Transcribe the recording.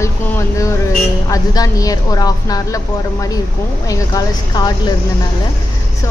வந்து ஒரு அதுதான் நியர், ஒரு ஆஃப் அன் ஹவரில் போகிற மாதிரி இருக்கும் எங்கள் காலேஜ் காடில் இருந்தனால. ஸோ.